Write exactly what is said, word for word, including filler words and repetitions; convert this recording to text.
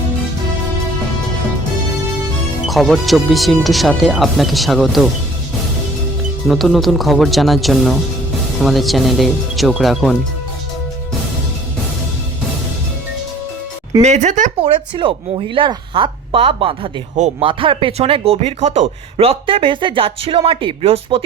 খবর চব্বিশ ইন্টুর সাথে আপনাকে স্বাগত। নতুন নতুন খবর জানার জন্য আমাদের চ্যানেলে চোখ রাখুন। মেঝেতে পড়েছিল মহিলার হাত পা বাঁধা দেহ, মাথার পেছনে গভীর ক্ষত, রক্তে ভেসে যাচ্ছিল মাটি। বৃহস্পতি।